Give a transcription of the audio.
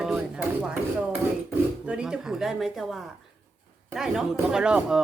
ของหวานกลอย ตัวนี้จะขูดได้ไหมจะว่า ได้เนาะ ขูดมันก็ลอกออก